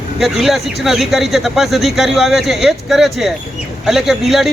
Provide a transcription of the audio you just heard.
કે જિલ્લા શિક્ષણ અધિકારી જે તપાસ અધિકારીઓ આવે છે એ જ કરે છે. એટલે કે બિલાડી.